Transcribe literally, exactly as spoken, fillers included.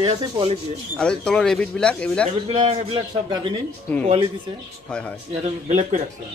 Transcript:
ইয়াতে পোৱালি দিয়ে। আৰু তলৰ ৰেবিটবিলাক, এইবিলাক? ৰেবিটবিলাক এইবিলাক চব গাভিনী, পোৱালি দিছে। হয় হয়। ইয়াতে বেলেগকৈ ৰাখিছে।